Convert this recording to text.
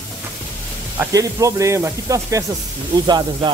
Aquele problema, aqui tem as peças usadas da